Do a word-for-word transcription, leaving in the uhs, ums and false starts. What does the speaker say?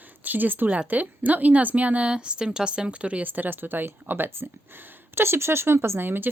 trzydziestu laty, no i na zmianę z tym czasem, który jest teraz tutaj obecny. W czasie przeszłym poznajemy dziewczynę.